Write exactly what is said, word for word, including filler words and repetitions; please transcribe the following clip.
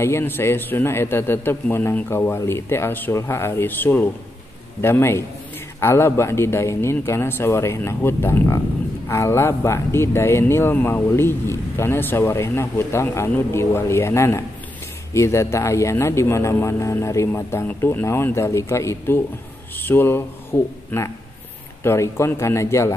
Yen saestuna eta tetep meunang ka wali teh asulha ari suluh damai ala ba'di dainin kana sawarehna hutang ala ba'di dainil mauliji kana sawarehna hutang anu diwalianana. Idza ta'ayana di mana-mana narima tangtu naon zalika itu sulhuna torikon kana jalan.